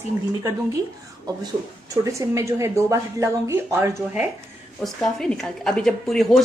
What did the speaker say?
SIM धीमी कर दूंगी और छोटे सिम में जो है 2 बार सीटी लगाऊंगी और जो है उसका फिर निकाल के अभी जब पूरी हो।